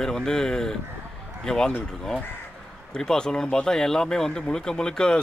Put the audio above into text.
பேர் வந்து இங்கே வாழ்ந்துக்கிட்டு இருக்கோம். குறிப்பாக சொல்லணும்னு பார்த்தா எல்லாமே வந்து முழுக்க முழுக்க.